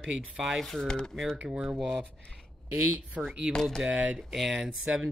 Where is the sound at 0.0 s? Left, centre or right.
Centre.